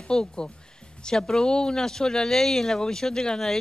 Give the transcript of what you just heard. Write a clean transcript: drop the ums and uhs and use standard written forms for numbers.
Poco. Se aprobó una sola ley en la Comisión de Ganadería.